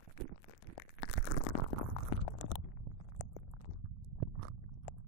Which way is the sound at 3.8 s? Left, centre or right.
Right.